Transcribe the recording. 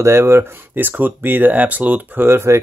Whatever. This could be the absolute perfect